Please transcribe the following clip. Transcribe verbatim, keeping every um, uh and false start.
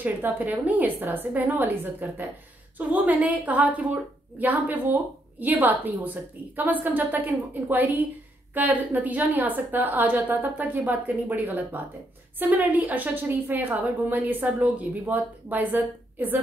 छेड़ता फिरे, वो नहीं है इस तरह से, बहनों वाली इज्जत करता है। सो वो मैंने कहा कि वो यहाँ पे वो ये बात नहीं हो सकती, कम अज कम जब तक इंक्वायरी का नतीजा नहीं आ सकता आ जाता तब तक ये बात करनी बड़ी गलत बात है। सिमिलरली अरशद शरीफ है, खावर घुमन, ये सब लोग, ये भी बहुत बाइज्जत इज्जत।